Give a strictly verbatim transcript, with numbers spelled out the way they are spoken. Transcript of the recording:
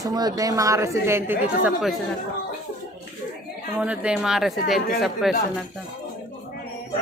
Sumunod na yung mga residente dito sa pwesto na to. Sumunod na yung mga residente sa pwesto na to.